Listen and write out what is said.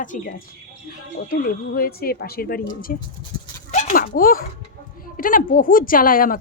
গাছ কত লেবু হয়েছে পাশের বাড়ি। যে মাগো, এটা না বহুত জ্বালায় আমাকে।